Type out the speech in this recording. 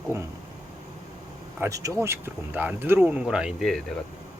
아주 조금씩 들어옵니다. 안 들어오는 건 아닌데 내가.